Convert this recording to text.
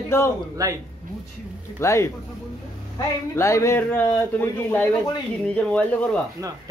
তো live. Live, লাইভের তুমি কি লাইভে কি নিজের মোবাইল দিয়ে করবা? না।